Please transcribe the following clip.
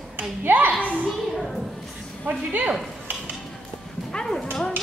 Yes. What'd you do? I don't know.